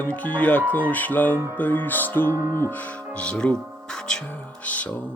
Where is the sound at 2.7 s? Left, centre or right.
Left; by 4.2 s centre.